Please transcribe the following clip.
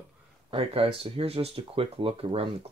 Alright guys, so here's just a quick look around the